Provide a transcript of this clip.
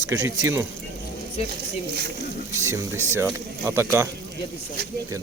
Скажіть ціну. Це 70. 70. А така? 50.